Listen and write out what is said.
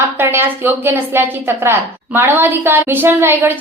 करण्यास योग्य नसल्याची तक्रार मानवाधिकार मिशन रायगड.